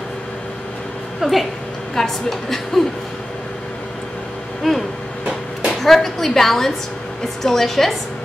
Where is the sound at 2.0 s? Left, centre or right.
Centre.